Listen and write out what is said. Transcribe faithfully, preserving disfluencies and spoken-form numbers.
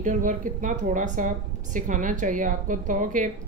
Needle work इतना थोड़ा सा सिखाना चाहिए आपको तो कि।